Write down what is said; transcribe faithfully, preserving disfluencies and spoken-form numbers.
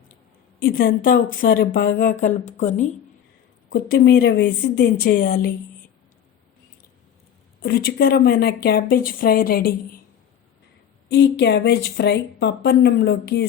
ఇదంతా ఒకసారి బాగా కలుపుకొని కొత్తిమీర వేసి దించేయాలి. రుచికరమైన cabbage fry ready. ఈ క్యాబేజ్ ఫ్రై పప్పన్నంలోకి.